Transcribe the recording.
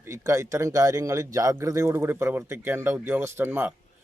ഇത്തരം കാര്യങ്ങളിൽ ജാഗ്രതയോടുകൂടി പ്രവർത്തിക്കേണ്ട ഉദ്യോഗസ്ഥന്മാർ.